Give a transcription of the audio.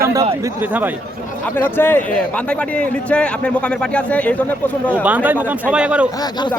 দামটা বৃদ্ধি ভাই। আপনার হচ্ছে বান্দাই পার্টি নিচ্ছে, আপনার মোকামের পার্টি আছে, এই জন্য প্রচুর। ও বান্দাই মোকাম সবাই একবার।